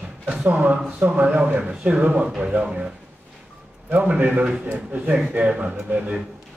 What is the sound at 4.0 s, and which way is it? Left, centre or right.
A man's voice, right.